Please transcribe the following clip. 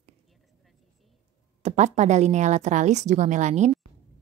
Tepat pada linea lateralis juga melanin.